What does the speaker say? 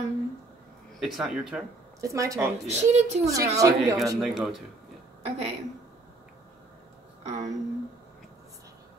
It's not your turn? It's my turn. Oh, yeah. She did two in a row. Okay, She can go, she can then go to. Yeah. Okay.